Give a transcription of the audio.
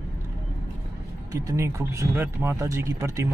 कितनी खूबसूरत माता जी की प्रतिमा।